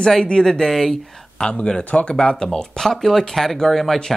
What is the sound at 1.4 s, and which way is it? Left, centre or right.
Speech, left.